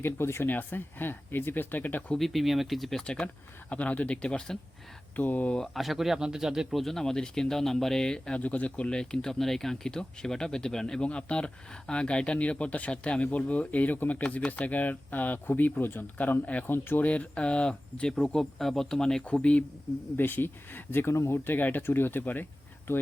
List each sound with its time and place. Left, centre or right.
0.0 s speech: left
0.4 s speech: left
2.1 s speech: centre
3.7 s speech: left
5.1 s speech: left
5.7 s speech: centre
8.4 s speech: left
16.6 s speech: left
17.1 s speech: left
20.1 s speech: left